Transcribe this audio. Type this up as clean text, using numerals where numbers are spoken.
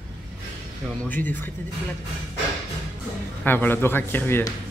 Et on va manger des frites et des poulettes. Ah voilà Dora qui revient.